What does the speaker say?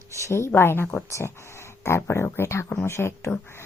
সেই বায়না করছে। তারপরে ওকে ঠাকুরমশাই একটু